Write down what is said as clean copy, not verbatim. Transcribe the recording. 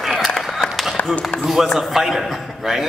Who was a fighter, right?